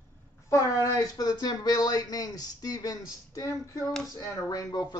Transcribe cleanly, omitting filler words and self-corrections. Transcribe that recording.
Fire on Ice for the Tampa Bay Lightning, Steven Stamkos, and a rainbow for